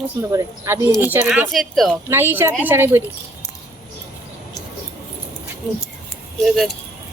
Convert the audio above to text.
পছন্দ করে। আর ইশারা আছে তো। না, ইশারা তিশারাই বলি।